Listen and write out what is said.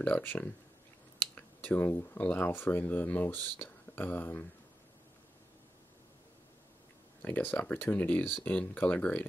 Reduction to allow for the most, I guess, opportunities in color grading.